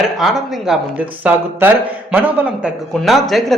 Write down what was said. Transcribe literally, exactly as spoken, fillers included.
ఆనందంగా ముందుకు సాగుతారు. మనోబలం తగ్గకుండా జాగ్రత్త.